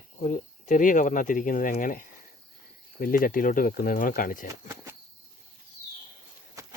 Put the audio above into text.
ഒരു ചെറിയ കവറിനകത്തിരിക്കുന്നത് എങ്ങനെ വലിയ ചട്ടിയിലോട്ട് വെക്കുന്നതെന്ന് കാണിച്ചു തരാം.